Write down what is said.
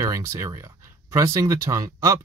Pharynx area, pressing the tongue up.